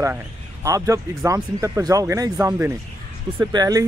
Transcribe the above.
रहा है। आप जब एग्ज़ाम सेंटर पर जाओगे ना एग्ज़ाम देने, तो उससे पहले ही।